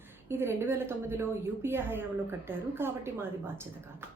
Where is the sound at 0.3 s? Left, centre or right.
Centre.